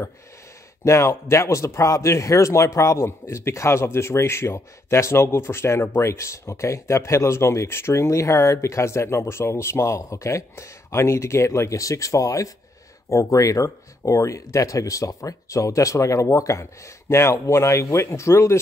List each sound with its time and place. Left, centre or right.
0.8 s speech: left